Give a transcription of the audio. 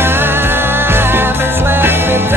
Time has let me.